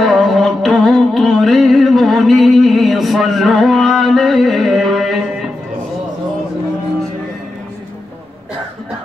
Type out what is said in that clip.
تطربني، صلوا عليه.